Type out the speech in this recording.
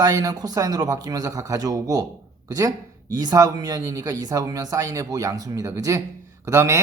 사인은 코사인으로 바뀌면서 가져오고, 그지? 2사분면이니까 2사분면 사인의 부호 양수입니다. 그지? 그 다음에.